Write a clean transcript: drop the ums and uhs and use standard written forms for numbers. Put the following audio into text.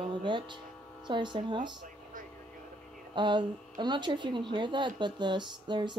A bit. Sorry, Stenhouse. I'm not sure if you can hear that, but there's